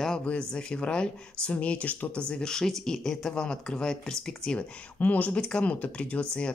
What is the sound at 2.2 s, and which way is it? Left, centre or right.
Speech, centre.